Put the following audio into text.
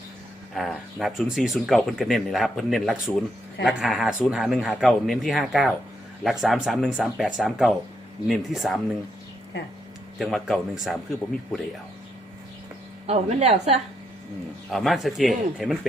นะครับ 04 09 เพิ่นก็เน้นนี่แหละครับ เพิ่นเน้นหลักศูนย์ ค่ะ หลัก 5 50 51 59 เน้นที่ 59 หลัก 3 31 38 39 เน้นที่ 31 ค่ะ จังหวะ 913 คือบ่มีผู้ใดเอา เอามันแล้วซะ เอามาซะเจ ให้มันเป็น